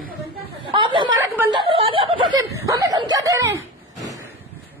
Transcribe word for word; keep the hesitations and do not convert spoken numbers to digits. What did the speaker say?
आपने हमारा एक बंदा मरवा दिया, ऊपर से हमें धमकियां दे रहे हैं।